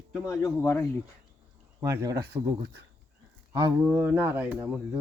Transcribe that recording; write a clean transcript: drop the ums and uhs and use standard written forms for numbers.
तर माझ्या उभा राहिली माझ्याकडे असं बघत. अव नारायणा म्हणलं.